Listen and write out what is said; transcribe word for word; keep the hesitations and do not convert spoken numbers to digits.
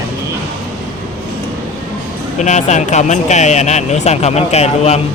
คุณอาสั่งข้าวมันไก่อันนั้นหนูสั่งข้าวมันไก่รวม